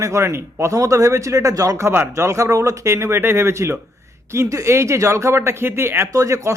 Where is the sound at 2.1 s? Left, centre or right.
Right.